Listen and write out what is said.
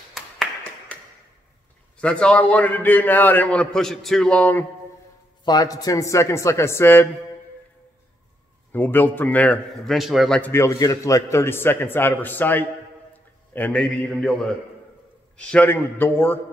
So that's all I wanted to do now. I didn't want to push it too long. 5 to 10 seconds, like I said. And we'll build from there. Eventually, I'd like to be able to get it to like 30 seconds out of her sight and maybe even be able to shutting the door.